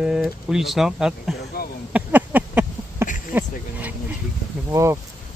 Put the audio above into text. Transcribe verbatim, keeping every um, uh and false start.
Uliczną. A... Drogową. Nic tego nie, nie dźwigam. Bo.